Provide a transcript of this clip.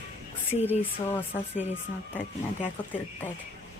Series, ಹೊಸ series ನೋಡ್ತಾ ಇದ್ದೀನಿ. ಅದು ಯಾಕೋ ತಿರುಗ್ತಾ ಇದೆ.